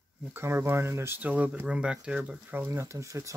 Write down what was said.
And the cummerbund, and there's still a little bit of room back there, but probably nothing fits